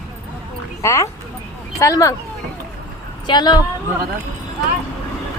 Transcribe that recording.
हा, चल मग, चलो.